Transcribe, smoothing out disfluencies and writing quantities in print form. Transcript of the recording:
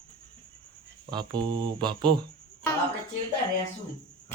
બાપુ બાપુ. આપણે ચેવતા રહેશું.